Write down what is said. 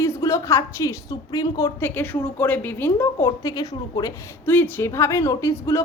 নোটিশগুলো খাচ্ছিস, supreme court থেকে শুরু করে বিভিন্ন কোর্ট থেকে শুরু করে তুই যেভাবে নোটিশগুলো